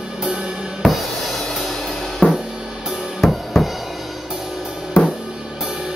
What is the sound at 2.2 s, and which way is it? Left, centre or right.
Drum kit, left.